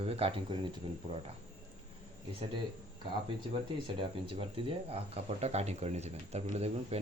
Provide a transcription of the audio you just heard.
Cutting করে নিতে পারেন পুরোটা। এই সাইডে হাফ ইঞ্চি বাড়তি, এই সাইডে হাফ ইঞ্চি বাড়তি দিয়ে কাপড়টা কাটিং করে নিতে পারেন। তারপরে দেখবেন।